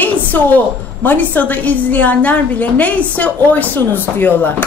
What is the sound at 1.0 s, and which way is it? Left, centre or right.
A woman's voice, left.